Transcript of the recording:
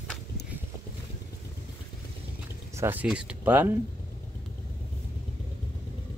Sasis depan.